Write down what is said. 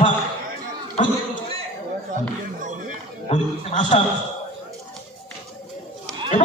Master.